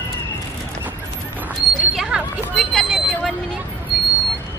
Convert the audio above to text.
रुकिए, हाँ स्पीड कर लेते हैं, 1 मिनट।